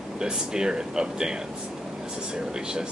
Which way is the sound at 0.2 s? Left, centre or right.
Centre.